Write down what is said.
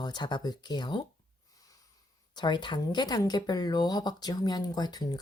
잡아볼게요. 저희 단계 단계별로 허벅지 후면과 둔근.